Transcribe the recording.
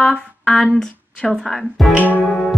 Off and chill time.